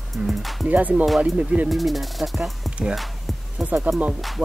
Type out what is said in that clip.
Ni lazima walime vile mimi nataka. Sasa kama.